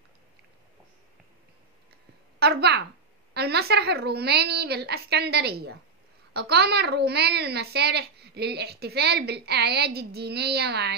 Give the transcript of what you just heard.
4. المسرح الروماني بالأسكندرية. أقام الرومان المسارح للاحتفال بالأعياد الدينية.